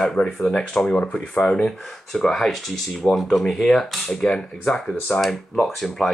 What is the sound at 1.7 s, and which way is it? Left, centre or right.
Speech, centre.